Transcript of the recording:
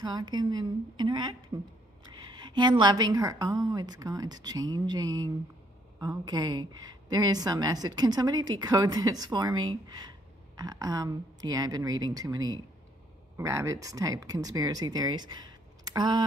Talking and interacting and loving her. Oh, it's gone. It's changing. Okay. There is some message. Can somebody decode this for me? Yeah, I've been reading too many rabbits type conspiracy theories.